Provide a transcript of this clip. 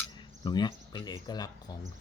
ตรงเนี้ยเป็นเอกลักษณ์ของ